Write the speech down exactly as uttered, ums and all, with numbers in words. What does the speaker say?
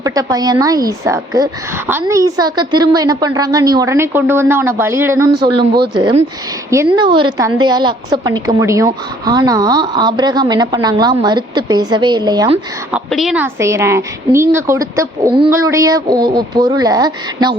பட்ட பையன்தான் ஈசாக்கு. அந்த ஈசாக்கை திரும்ப என்ன பண்ணுறாங்க, நீ உடனே கொண்டு வந்து அவனை பலியிடணும்னு சொல்லும்போது எந்த ஒரு தந்தையால் அக்செப்ட் பண்ணிக்க முடியும்? ஆனால் ஆபிரகாம் என்ன பண்ணாங்களாம், மறுத்து பேசவே இல்லையாம். அப்படியே நான் செய்கிறேன், நீங்கள் கொடுத்த உங்களுடைய பொருளை நான்.